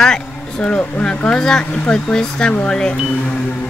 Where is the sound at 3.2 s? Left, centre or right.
Left.